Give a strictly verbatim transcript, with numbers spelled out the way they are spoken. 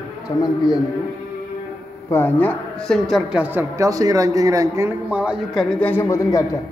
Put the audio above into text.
Zaman biyen niku banyak sing cerdas-cerdas, sing ranking-ranking niku malah yugane tiyang sing mboten gadah.